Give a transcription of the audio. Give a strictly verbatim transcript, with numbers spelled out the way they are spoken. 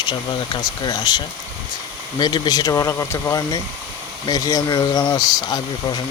বাজে কাজ করে আসে। মেয়েটি বেশিটা বড় করতে পারেনি। মেয়েটি এমনি রোজা নামাজ, আরবি পড়াশোনা।